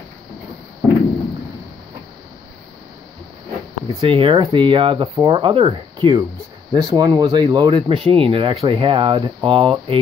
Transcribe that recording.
You can see here the four other cubes. This one was a loaded machine. It actually had all